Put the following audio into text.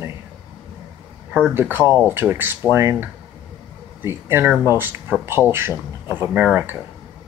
Heard the call to explain the innermost propulsion of America.